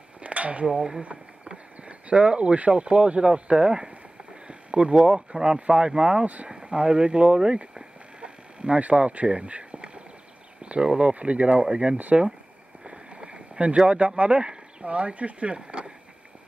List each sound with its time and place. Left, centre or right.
0.2 s dishes: right
0.7 s speech: centre
1.9 s speech: right
4.5 s a sound: right
5.0 s speech: right
6.2 s speech: right
6.5 s a sound: right
10.6 s speech: right
12.8 s a sound: right
14.5 s speech: right